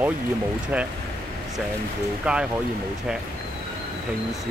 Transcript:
以冇車，成條街可以冇車。平時。